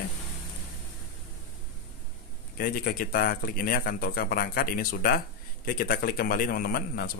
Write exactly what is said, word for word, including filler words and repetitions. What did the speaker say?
Oke, jika kita klik ini akan token perangkat, ini sudah. Oke, kita klik kembali teman-teman. Nah,